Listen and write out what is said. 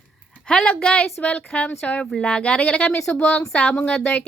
Hello guys! Welcome sa our vlog. Ari kami subong sa mga dirty.